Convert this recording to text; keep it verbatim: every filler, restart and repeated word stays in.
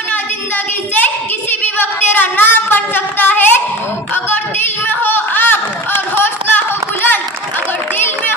ना जिंदगी से किसी भी वक्त तेरा नाम बन सकता है। अगर दिल में हो आग और हौसला हो बुलंद, अगर दिल में।